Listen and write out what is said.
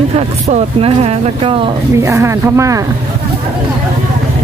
ผักสดนะคะ แล้วก็มีอาหารพม่า